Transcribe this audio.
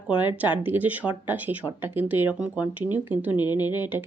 কড়াইয়ের চারদিকে যে সরটা, সেই সরটা কিন্তু এরকম কন্টিনিউ কিন্তু নেড়ে নেড়ে এটাকে।